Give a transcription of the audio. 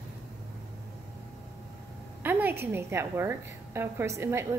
I might can make that work. Of course, it might look